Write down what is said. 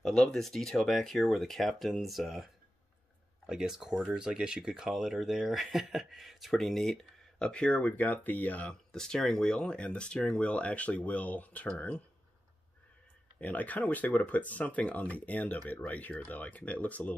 I love this detail back here where the captain's, I guess, quarters, I guess you could call it, are there. It's pretty neat. Up here we've got the steering wheel, and the steering wheel actually will turn. And I kind of wish they would have put something on the end of it right here, though. That looks a little